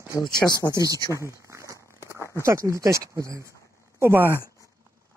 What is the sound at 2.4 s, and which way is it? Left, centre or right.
Speech, right.